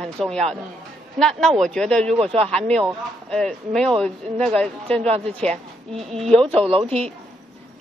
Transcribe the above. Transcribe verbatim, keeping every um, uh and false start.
很重要的。那那我觉得，如果说还没有呃没有那个症状之前，有走楼梯。